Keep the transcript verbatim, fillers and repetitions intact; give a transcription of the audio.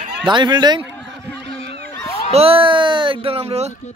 दामी फिल्डिङ, ओ एकदम राम्रो।